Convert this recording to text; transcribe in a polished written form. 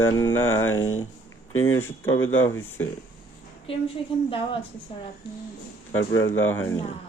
দেন নাই। কৃমির ওষুধ কবে দেওয়া হয়েছে? কৃমি এখানে দেওয়া আছে স্যার, আপনি তারপরে আর দেওয়া হয়নি? না।